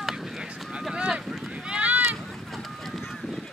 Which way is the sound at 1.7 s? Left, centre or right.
Right.